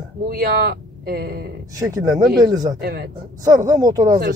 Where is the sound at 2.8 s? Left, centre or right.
Right.